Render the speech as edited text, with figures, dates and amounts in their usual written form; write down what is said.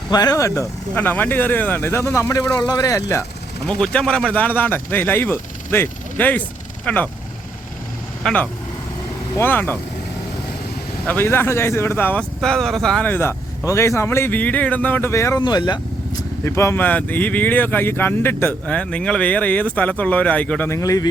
വരവ് കണ്ടോ, കണ്ടോ വണ്ടി കയറി വരുന്നുണ്ട്. ഇതൊന്നും നമ്മുടെ ഇവിടെ ഉള്ളവരെ അല്ല, നമുക്ക് കുറ്റം പറയാൻ പറ്റില്ല. താണ്ടെ താണ്ടെ ദേ ലൈവ്, ദേ ഗൈസ് കണ്ടോ കണ്ടോ പോന്നാ കണ്ടോ. അപ്പോൾ ഇതാണ് ഗൈസ് ഇവിടുത്തെ അവസ്ഥ എന്ന് പറയുന്ന സാധനം ഇതാ. അപ്പോൾ ഗൈസ് നമ്മൾ ഈ വീഡിയോ ഇടുന്നതുകൊണ്ട് വേറൊന്നുമല്ല, ഇപ്പം ഈ വീഡിയോ കണ്ടിട്ട് നിങ്ങൾ വേറെ ഏത് സ്ഥലത്തുള്ളവരായിക്കോട്ടെ, നിങ്ങൾ ഈ